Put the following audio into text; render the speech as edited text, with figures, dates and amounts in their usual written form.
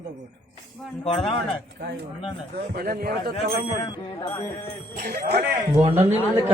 కొడదామండి. బొండం నీళ్ళు.